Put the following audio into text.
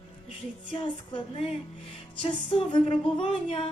Життя складне, часом випробування.